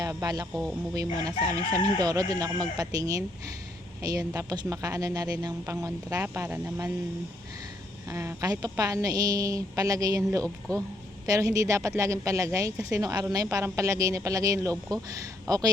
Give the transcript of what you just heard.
Bala ko umuwi muna sa amin sa Mindoro, doon ako magpatingin. Ayun, tapos makaano na rin ng pangontra para naman kahit pa paano eh palagay yung loob ko. Pero hindi dapat laging palagay kasi nung araw na yun parang palagay na palagay yung loob ko. Okay.